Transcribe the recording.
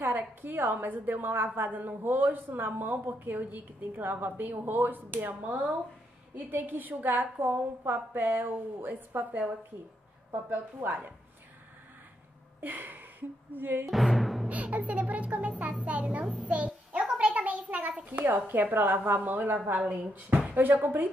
Cara aqui, ó, mas eu dei uma lavada no rosto, na mão, porque eu digo que tem que lavar bem o rosto, bem a mão. E tem que enxugar com o papel, esse papel aqui, papel toalha. Gente. Eu não sei nem por onde começar, sério, não sei. Eu comprei também esse negócio aqui, ó, que é pra lavar a mão e lavar a lente. Eu já comprei